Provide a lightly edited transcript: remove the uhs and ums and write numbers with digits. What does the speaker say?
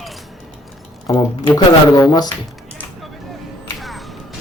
Ama bu kadar da olmaz ki.